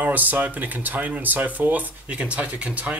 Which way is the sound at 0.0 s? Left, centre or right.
Right.